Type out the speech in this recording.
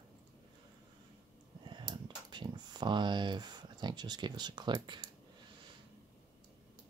And pin 5, I think, just gave us a click.